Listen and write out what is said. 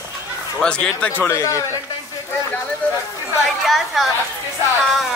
बस गेट तक छोड़ेगा, गेट तक। बढ़िया था। हाँ।